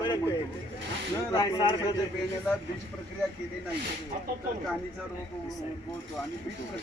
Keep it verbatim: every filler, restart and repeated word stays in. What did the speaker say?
जर आपण ऊसाच्या बियाण्याला बीज प्रक्रिया केली नाही तर कहाणीचा रोग उद्भवतो आणि बीज.